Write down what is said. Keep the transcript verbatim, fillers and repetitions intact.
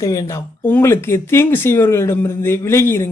வேண்டாம். உங்களுக்கு தீங்கு செய்பவர்களிடமிருந்து விலகி இருங்கள்.